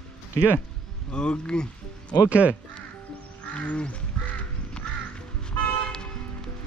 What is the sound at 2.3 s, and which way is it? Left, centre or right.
Speech, right.